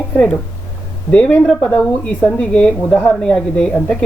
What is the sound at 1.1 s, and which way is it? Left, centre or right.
Speech, centre.